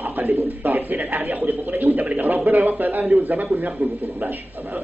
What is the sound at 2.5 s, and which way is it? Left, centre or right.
A man's voice, right.